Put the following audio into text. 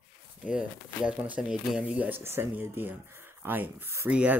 Yeah, if you guys want to send me a DM, you guys can send me a DM. I am free as.